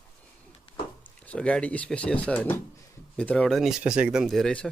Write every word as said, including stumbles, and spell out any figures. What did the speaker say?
सो गाडी स्पेसियस छ होइन, भित्रबाट नि स्पेस एकदम धेरै छ।